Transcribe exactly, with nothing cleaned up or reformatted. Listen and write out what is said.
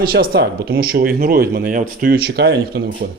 Час так, бо тому що ігнорують мене. Я от стою, чекаю, ніхто не виходить.